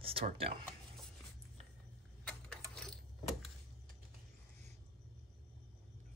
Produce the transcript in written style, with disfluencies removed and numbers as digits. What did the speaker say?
Let's torque down.